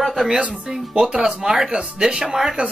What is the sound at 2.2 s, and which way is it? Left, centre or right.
Speech, centre.